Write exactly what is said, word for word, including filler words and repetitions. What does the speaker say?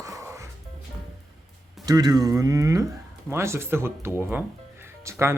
Тудун. Майже все готово. Чекаю.